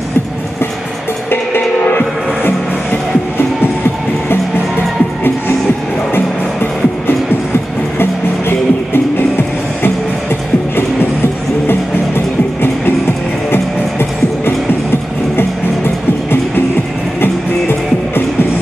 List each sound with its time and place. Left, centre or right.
1.3 s music: left
8.0 s music: left
13.5 s music: left
17.2 s music: left